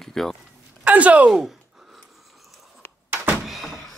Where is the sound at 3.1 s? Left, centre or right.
Right.